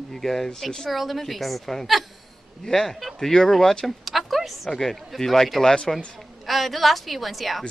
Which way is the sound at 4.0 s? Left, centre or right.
Centre.